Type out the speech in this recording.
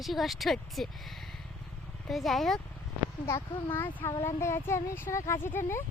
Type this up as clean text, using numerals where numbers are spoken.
বেশি কষ্ট হচ্ছে। তো যাই হোক, দেখো মা ছাগল আনতে গেছে, আমি শোনা কাঁচিটা নে।